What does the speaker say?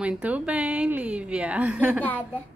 Muito bem, Lívia. Obrigada.